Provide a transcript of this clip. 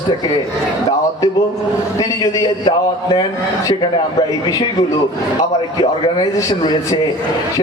দাওয়াত দেব। তিনি যদি এই দাওয়াত নেন, সেখানে আমরা এই বিষয়গুলো, আমার একটি অর্গানাইজেশন রয়েছে।